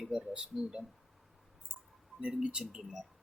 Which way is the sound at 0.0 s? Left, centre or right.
Centre.